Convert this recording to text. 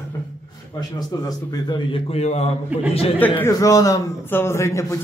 Vaši zastupiteli, děkuji vám poníženě. Tak nám samozřejmě.